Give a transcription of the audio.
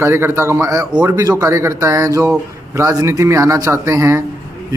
कार्यकर्ता का और भी जो कार्यकर्ता हैं जो राजनीति में आना चाहते हैं,